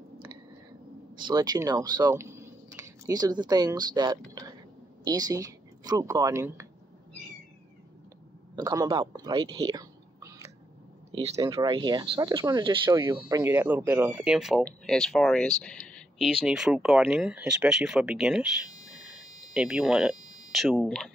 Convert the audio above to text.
So let you know. So these are the things that easy fruit gardening can come about right here. These things right here. So I just want to just show you, bring you that little bit of info as far as easy fruit gardening, especially for beginners. If you want to